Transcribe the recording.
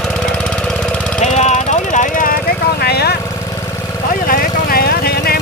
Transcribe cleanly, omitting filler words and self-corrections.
Thì đối với lại cái con này á, thì anh em.